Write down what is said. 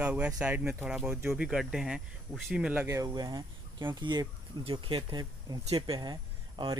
हुआ है। साइड में थोड़ा बहुत जो भी गड्ढे हैं उसी में लगे हुए हैं, क्योंकि ये जो खेत है ऊंचे पे है और।